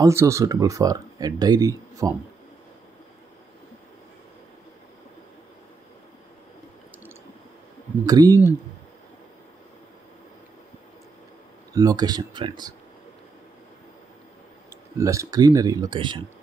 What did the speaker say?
Also suitable for a dairy farm. Green location, friends. Lush greenery location.